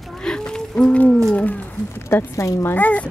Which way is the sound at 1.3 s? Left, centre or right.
Left.